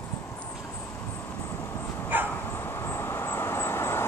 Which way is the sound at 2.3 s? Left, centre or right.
Left.